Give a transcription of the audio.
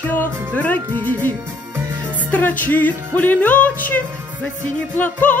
Дорогих. Строчит пулеметчик за синий платок.